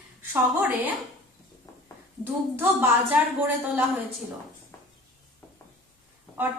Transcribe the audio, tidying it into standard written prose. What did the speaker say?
শহরে দুগ্ধ বাজার গড়ে তোলা হয়েছিল।